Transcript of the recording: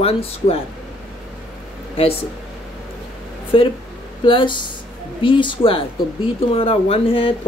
1 square ऐसे, फिर plus B square, तो बी तुम्हारा 1 है तो।